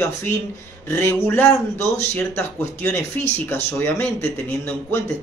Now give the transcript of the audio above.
a fin, regulando ciertas cuestiones físicas, obviamente, teniendo en cuenta.